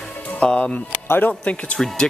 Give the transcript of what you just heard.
I don't think it's ridiculous.